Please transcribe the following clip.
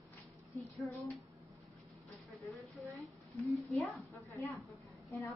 Sea turtle. Like for dinner tonight? Yeah. Okay. Yeah. Okay. And I'll